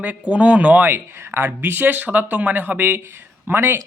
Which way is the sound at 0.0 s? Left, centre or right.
Right.